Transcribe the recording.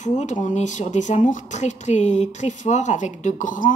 Foudre, on est sur des amours très très très forts avec de grands.